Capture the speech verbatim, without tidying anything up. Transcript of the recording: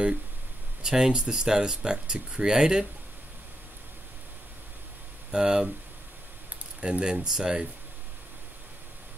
Change the status back to created, um, and then save.